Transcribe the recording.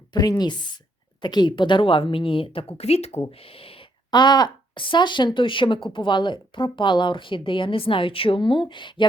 Приніс такий, подарував мені таку квітку. А Сашин, той, що ми купували, пропала орхідея. Не знаю чому. Я